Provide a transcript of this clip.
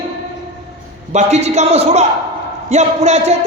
बाकीची कामं सोडा, या पुण्याचे.